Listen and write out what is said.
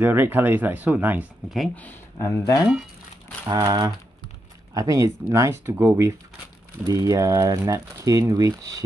The red color is like so nice. Okay, and then I think it's nice to go with the napkin, which